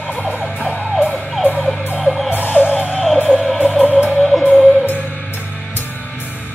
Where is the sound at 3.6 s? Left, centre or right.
Centre.